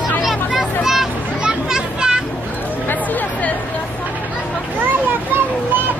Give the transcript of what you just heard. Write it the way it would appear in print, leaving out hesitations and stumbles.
Il n'y a pas ça, il n'y a pas ça. Bah si, il y a ça. Non, il n'y a pas une lettre.